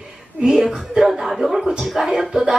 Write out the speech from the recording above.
위에 흔들어 나병을 고칠까 하였도다.